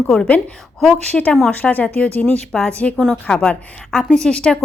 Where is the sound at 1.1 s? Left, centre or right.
Left.